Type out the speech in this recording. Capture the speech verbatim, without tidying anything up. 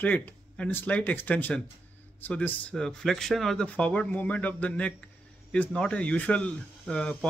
Straight and slight extension. So this uh, flexion or the forward movement of the neck is not a usual uh,